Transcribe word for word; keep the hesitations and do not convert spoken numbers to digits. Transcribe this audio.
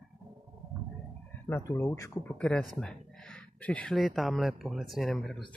Na tu loučku, po které jsme přišli, tamhle pohled směrem k hradu.